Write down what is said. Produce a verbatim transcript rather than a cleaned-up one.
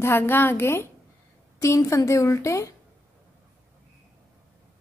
धागा आगे, तीन फंदे उल्टे।